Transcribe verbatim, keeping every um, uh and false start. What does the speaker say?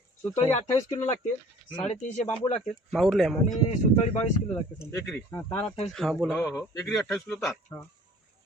सुतळी अठ्ठावीस किलो लागते, साडेतीनशे बांबू लागते. माहूरला आहे मग. आणि सुतळी बावीस किलो लागते समजा. एकरी? हा, तार अठ्ठावीस किलो. हा, बोला. हो हो एकरी अठ्ठावीस किलो तार. हा.